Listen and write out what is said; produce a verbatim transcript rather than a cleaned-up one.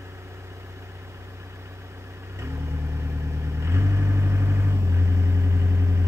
(no speech)